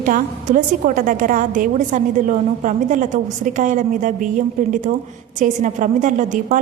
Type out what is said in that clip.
తులసి కోట దగ్గర దేవుడి సన్నిధిలోను ప్రమిదలతో ఉసిరికాయల మీద బియ్యం పిండితో చేసిన ప్రమిదల్లో దీపాలు.